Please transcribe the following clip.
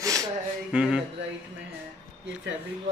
का है, ये लेदराइट में है, ये फैब्रिक।